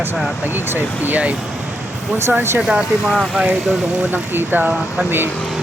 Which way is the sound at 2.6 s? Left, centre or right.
Centre.